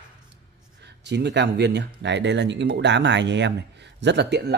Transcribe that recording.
90k một viên nhá. Đấy, đây là những cái mẫu đá mài nhà em này, rất là tiện lợi.